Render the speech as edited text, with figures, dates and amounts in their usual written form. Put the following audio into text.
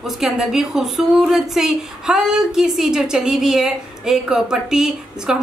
उसके अंदर भी खूबसूरत सी हल्की सी जो चली हुई है एक पट्टी, जिसको हम